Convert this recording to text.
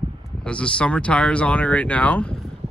Has the summer tires on it right now.